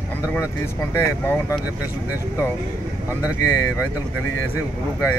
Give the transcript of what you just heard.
అందరూ కూడా తీసుకుంటే బాగుంటుందని చెప్పేసి ఉద్దేశంతో అందరికీ రైతులకు తెలియజేసి గ్రూప్గా.